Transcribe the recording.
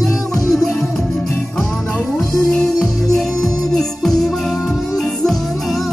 Майдан, а на утреннем небе всплывает заря.